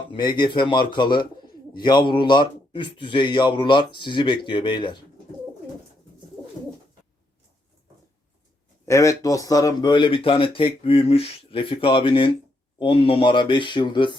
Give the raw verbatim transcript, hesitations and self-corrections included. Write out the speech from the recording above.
M G F markalı yavrular, üst düzey yavrular sizi bekliyor beyler. Evet dostlarım, böyle bir tane tek büyümüş Refik abinin on numara beş yıldız.